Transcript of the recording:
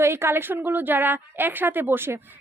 তো এই কালেকশনগুলো যারা একসাথে বসে